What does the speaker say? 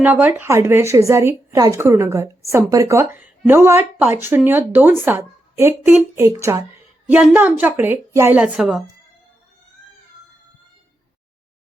बनावट हार्डवेअर शेजारी, राजगुरुनगर. संपर्क 9850271314. यंदा आमच्याकडे यायलाच हवं.